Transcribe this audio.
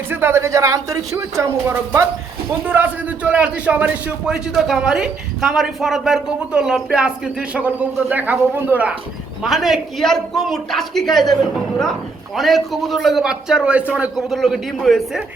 তাদেরকে যারা আন্তরিক শুভেচ্ছা মুবারকবাদ। বন্ধুরা, আজকে কিন্তু চলে আসছি সবারই সুপরিচিত খামারি ফরহাদ ভাইয়ের কবুতর লফটে। আজকে যে সকল কবুতর দেখাবো বন্ধুরা, মানে কি আর কমু টাসকি খাই যাবেন বন্ধুরা। অনেক কবুতর লোকে বাচ্চা রয়েছে, অনেক কবুতর লোকে ডিম রয়েছে।